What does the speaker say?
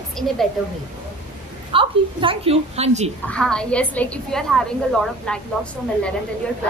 In a better way. Okay, thank you. Hanji. Yes, like if you are having a lot of black locks from 11th and you're